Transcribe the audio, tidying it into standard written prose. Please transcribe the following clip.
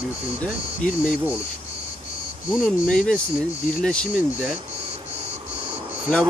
Büyüklüğünde bir meyve olur. Bunun meyvesinin birleşiminde